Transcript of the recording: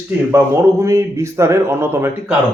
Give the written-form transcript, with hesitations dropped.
বা মরুভূমি বিস্তারের অন্যতম একটি কারণ।